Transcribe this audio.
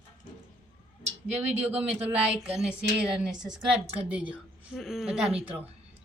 જો વિડીયો ગમે તો લાઈક અને શેર અને સબસ્ક્રાઈબ કરી દેજો બધા મિત્રો.